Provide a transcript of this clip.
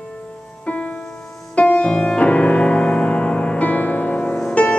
(no speech)